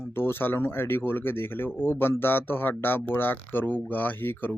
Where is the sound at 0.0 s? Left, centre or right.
Left.